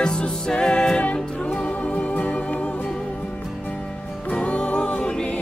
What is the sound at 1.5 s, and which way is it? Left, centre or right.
Music, left.